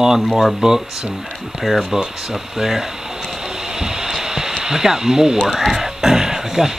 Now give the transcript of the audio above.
Lawnmower books and repair books up there. I got more. I got